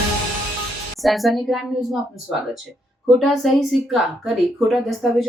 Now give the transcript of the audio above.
સનસની crime ન્યૂઝમાં આપનું સ્વાગત છે. ખોટા સહી સિક્કા કરી ખોટા દસ્તાવેજો.